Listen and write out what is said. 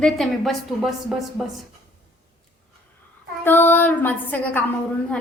देते मी, बस तू, बस बस बस. तर माझं सगळं कामावरून झालं.